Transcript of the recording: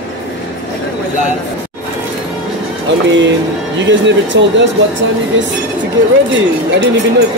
I mean, you guys never told us what time you guys to get ready. I didn't even know if